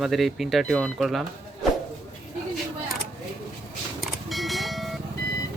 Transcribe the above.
আমাদের এই প্রিন্টারটি অন করলাম।